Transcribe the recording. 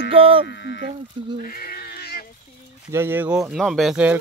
Go. Ya llegó. Ya llegó. No, ves el